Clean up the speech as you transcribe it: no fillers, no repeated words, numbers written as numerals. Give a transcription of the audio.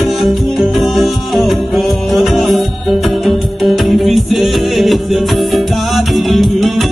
If he says it, that he will.